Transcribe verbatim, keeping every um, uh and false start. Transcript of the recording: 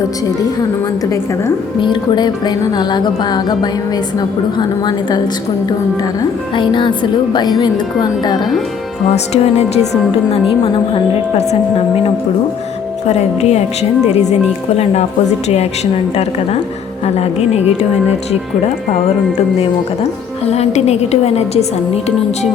వచ్చేది హనుమంతుడే కదా. మీరు కూడా ఎప్పుడైనా నాలాగా బాగా భయం వేసినప్పుడు హనుమాన్ని తలుచుకుంటూ ఉంటారా? అయినా అసలు భయం ఎందుకు అంటారా? పాజిటివ్ ఎనర్జీస్ ఉంటుందని మనం hundred percent నమ్మినప్పుడు, for every action there is an equal and opposite reaction అంటారు కదా. అలాగే నెగిటివ్ ఎనర్జీకి కూడా పవర్ ఉంటుందేమో కదా. అలాంటి నెగిటివ్ ఎనర్జీస్ అన్నిటి నుంచి.